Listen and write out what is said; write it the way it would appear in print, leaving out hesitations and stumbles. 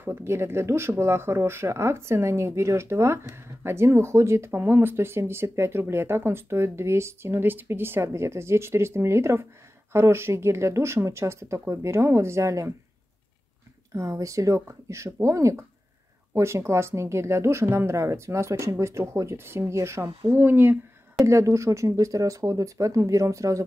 Вот геля для душа была хорошая акция, на них берешь два, один выходит, по-моему, 175 рублей. А так он стоит 200, ну 250 где-то. Здесь 400 миллилитров. Хороший гель для душа, мы часто такой берем. Вот взяли василек и шиповник. Очень классный гель для душа, нам нравится. У нас очень быстро уходит в семье шампуни. Для душа очень быстро расходуются, поэтому берем сразу.